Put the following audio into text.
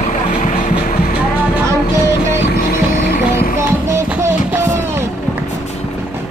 Aunque me intimidan Carlos Fuentes.